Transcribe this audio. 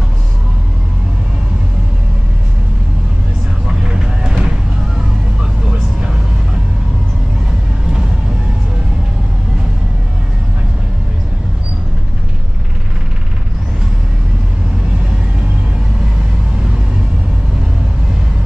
It sounds like you're in an airport. Those noises going on in the background. I need to. Thanks, mate. Please, mate.